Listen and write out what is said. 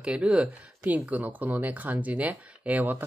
けるピンクのこのね、感じね。